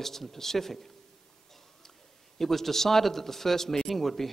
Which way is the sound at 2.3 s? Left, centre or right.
Centre.